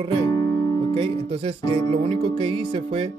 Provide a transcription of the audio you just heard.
Re. Ok, entonces lo único que hice fue